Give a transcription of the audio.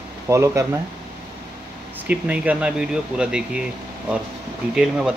Follow करना है, skip नहीं करना, वीडियो पूरा देखिए और डिटेल में बता।